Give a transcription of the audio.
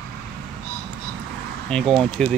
And going to the